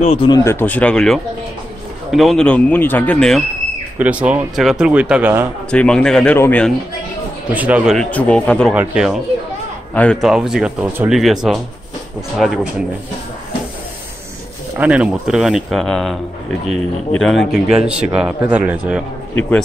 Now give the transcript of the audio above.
넣어두는데 도시락을요. 근데 오늘은 문이 잠겼네요. 그래서 제가 들고 있다가 저희 막내가 내려오면 도시락을 주고 가도록 할게요. 아유, 또 아버지가 또 졸리비에서 또 사가지고 오셨네. 안에는 못 들어가니까 여기 일하는 경비 아저씨가 배달을 해줘요. 입구에.